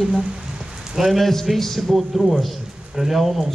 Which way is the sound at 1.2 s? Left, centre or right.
Centre.